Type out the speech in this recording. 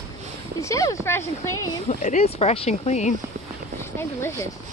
You said it was fresh and clean. It is fresh and clean. And delicious.